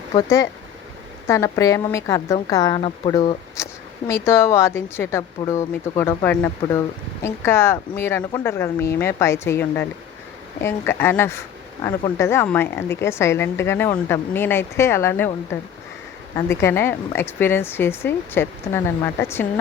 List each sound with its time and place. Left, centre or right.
0.1 s speech: centre
3.6 s a sound: centre
4.1 s speech: centre